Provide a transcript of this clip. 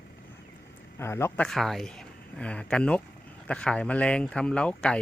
ล็อกตะข่าย กันนกตะข่ายแมลงทำเล้าไก่